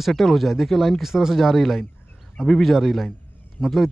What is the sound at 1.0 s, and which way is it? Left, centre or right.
Speech, centre.